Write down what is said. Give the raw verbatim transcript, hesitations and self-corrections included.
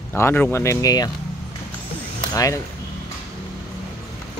Đó, nó rung anh em nghe. Đấy.